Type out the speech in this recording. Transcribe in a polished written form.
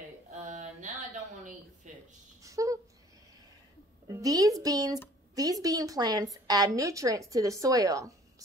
Now I don't want to eat fish. These bean plants add nutrients to the soil.